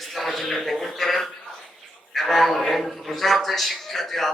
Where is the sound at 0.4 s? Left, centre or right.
Centre.